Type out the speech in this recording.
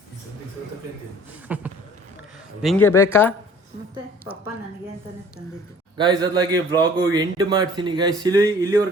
ನಿಂಗೆ ಬೇಕಾ? ಮತ್ತೆ ಪಪ್ಪ ನನಗೆ ಅಂತಾನೆ ತಂದಿದ್ದು. ಗೈಸ್, ಅದ್ಲಾಗಿ ವ್ಲಾಗು ಎಂಡ್ ಮಾಡ್ತೀನಿ ಗೈಸ್. ಇಲ್ಲಿವರೆಗೆ.